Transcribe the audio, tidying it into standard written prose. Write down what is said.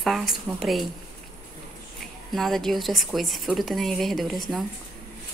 Fácil, comprei. Nada de outras coisas, fruta nem verduras, não.